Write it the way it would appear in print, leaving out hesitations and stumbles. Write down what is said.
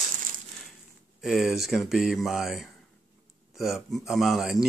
Is going to be the amount I need.